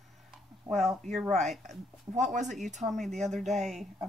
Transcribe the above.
Well, you're right. What was it you told me the other day?